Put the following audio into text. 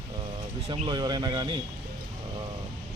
విషయంలో ఎవరైనా కానీ.